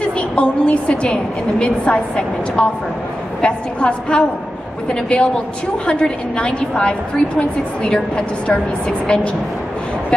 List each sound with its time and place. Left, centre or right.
0.0 s a woman's voice: left